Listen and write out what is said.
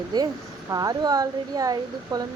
பாரு ஆல்ரெடி அழுது புலம்பி.